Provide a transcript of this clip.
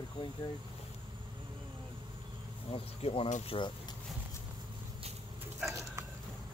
A clean cage? Let's get one out of the truck.